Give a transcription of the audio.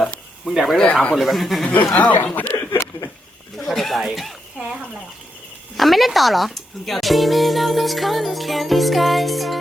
มึงแดกไปเลยสามคนเลยไหม ฆ่าตัวตาย แพ้ทำอะไรอ่ะ อ่ะไม่เล่นต่อเหรอ Dreaming of those cotton candy skies.